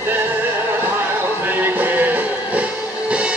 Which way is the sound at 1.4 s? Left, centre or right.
Right.